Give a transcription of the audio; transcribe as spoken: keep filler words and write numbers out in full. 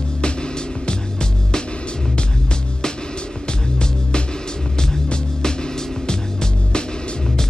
(no speech)